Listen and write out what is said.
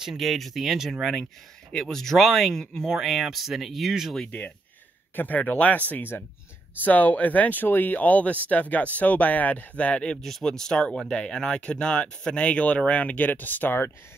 Engaged with the engine running, it was drawing more amps than it usually did compared to last season. So eventually all this stuff got so bad that it just wouldn't start one day, and I could not finagle it around to get it to start.